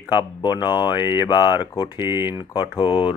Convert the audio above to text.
কাব্য নয় এবার কঠিন কঠোর।